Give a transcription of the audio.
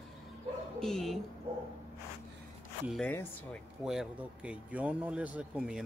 Y les recuerdo que yo no les recomiendo.